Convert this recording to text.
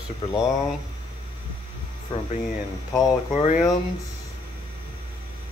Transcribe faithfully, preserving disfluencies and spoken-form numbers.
Super long from being in tall aquariums.